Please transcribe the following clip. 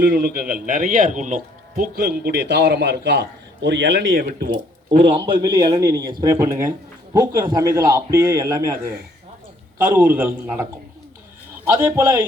நுணுக்கங்கள் நிறைய இருக்கு. இன்னும் பூக்கக்கூடிய தாவரமாக இருக்கா, ஒரு இளநியை வெட்டுவோம். ஒரு 50 மில்லி இளநியை நீங்கள் ஸ்ப்ரே பண்ணுங்கள். பூக்கிற சமயத்தில் அப்படியே எல்லாமே அது கருவுறுதல் நடக்கும். அதே போல்.